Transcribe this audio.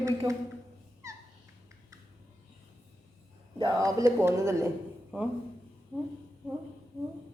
പോയിക്കോ. രാവിലെ പോകുന്നതല്ലേ?